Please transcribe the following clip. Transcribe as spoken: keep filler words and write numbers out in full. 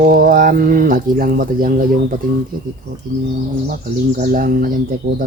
อันอาจิลังมัตยังกยงปฏิงเทติโกปิญงวะกลิงกลังอายัญจะโกต